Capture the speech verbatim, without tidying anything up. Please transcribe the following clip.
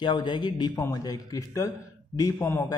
क्या हो जाएगी, डिफॉर्म हो जाएगी, क्रिस्टल डिफॉर्म होगा।